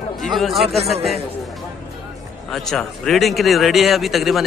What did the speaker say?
जी viewers check कर सकते हैं। अच्छा, ब्रीडिंग के लिए रेडी है अभी तकरीबन।